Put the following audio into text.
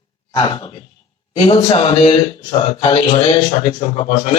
8 হবে। এই হচ্ছে আমাদের খালি ঘরে সঠিক সংখ্যা বসানো।